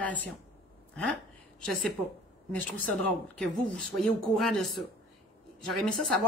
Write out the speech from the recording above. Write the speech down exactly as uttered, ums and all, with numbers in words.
Hein? Je sais pas. Mais je trouve ça drôle que vous, vous soyez au courant de ça. J'aurais aimé ça savoir.